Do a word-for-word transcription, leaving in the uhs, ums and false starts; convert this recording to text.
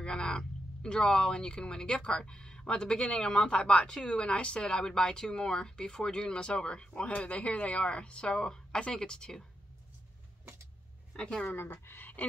Gonna draw and you can win a gift card. Well, at the beginning of the month, I bought two, and I said I would buy two more before June was over. Well, here they, here they are. So I think it's two. I can't remember.